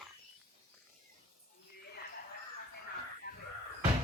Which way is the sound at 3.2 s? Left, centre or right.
Left.